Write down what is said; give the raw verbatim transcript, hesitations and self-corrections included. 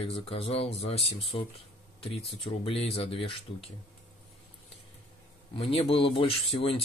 Их заказал за семьсот тридцать рублей за две штуки. Мне было больше всего интересно.